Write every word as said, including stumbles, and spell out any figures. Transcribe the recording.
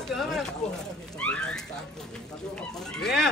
Câmera, porra. Venha.